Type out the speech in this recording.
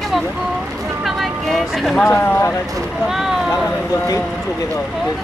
먹고 식탐할게. 고마워요. 나갈 테니까 나가면 저 게이트 쪽에서.